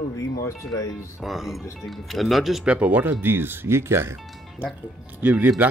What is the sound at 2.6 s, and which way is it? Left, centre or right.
Speech, right.